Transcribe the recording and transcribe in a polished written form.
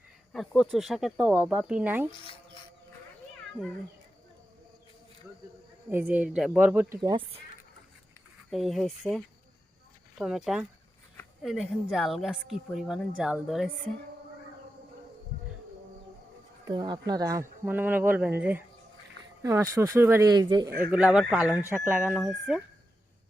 আর কচু শাকের তো অভাবই নাই। এই যে বরবটি গাছ, এই হয়েছে টমেটো। এই দেখেন জাল গাছ, কি পরিমাণে জাল ধরেছে। তো আপনারা মনে মনে বলবেন যে আমার শ্বশুর বাড়ি এই যে এগুলো আবার পালং শাক লাগানো হয়েছে।